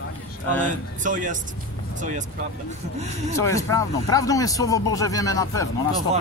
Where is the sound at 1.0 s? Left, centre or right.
Right.